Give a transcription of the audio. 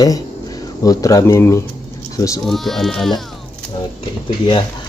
Ultra Mimi, susu untuk anak-anak. Oke, itu dia.